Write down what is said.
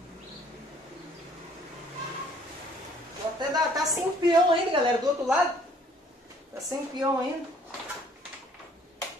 Vou até dar, tá sem peão ainda, galera, do outro lado. Tá sem peão ainda.